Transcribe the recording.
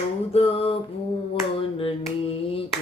14 ભુવનની.